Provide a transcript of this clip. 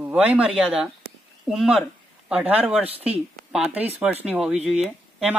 વય મર્યાદા: ઉંમર 18 વર્ષથી 35 વર્ષની હોવી જોઈએ. એમાં.